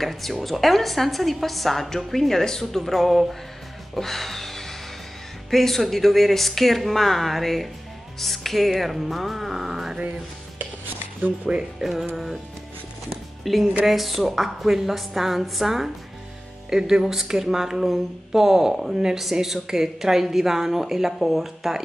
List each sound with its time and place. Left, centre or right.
0.0 s a woman's voice: centre
3.9 s music: centre
5.5 s a woman's voice: centre
11.5 s speech: centre
13.4 s a woman's voice: centre